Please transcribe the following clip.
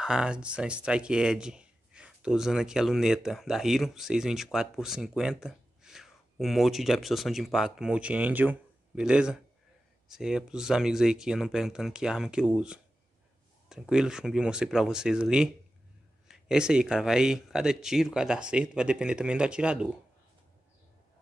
Hard Sunstrike Edge. Tô usando aqui a luneta da Hero, 624 por 50. O mote de absorção de impacto, Mote Angel, beleza? Isso aí é pros amigos aí que andam perguntando que arma que eu uso. Tranquilo? Chumbinho mostrei pra vocês ali. É isso aí, cara. Vai cada tiro, cada acerto vai depender também do atirador.